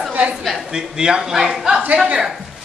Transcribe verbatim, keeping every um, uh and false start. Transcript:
Elizabeth. The, the young lady. Oh, Take care.